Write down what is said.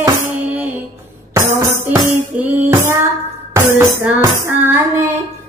छोटी सिया तुलसा थाने।